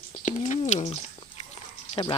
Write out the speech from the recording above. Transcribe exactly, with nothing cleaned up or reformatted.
อืม แซ่บหลาย.